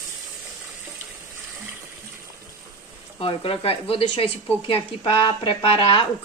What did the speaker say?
Ó, eu vou deixar esse pouquinho aqui pra preparar o